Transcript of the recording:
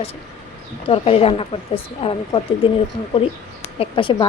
পাশে তরকারি রান্না করতেছি। আর আমি প্রত্যেক দিন এরকম করি, এক পাশে।